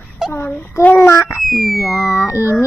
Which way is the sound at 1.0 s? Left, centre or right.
Left.